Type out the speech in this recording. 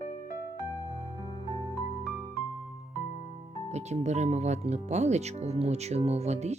Потім беремо ватну паличку, вмочуємо в водичку.